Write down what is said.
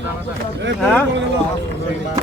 হ্যাঁ।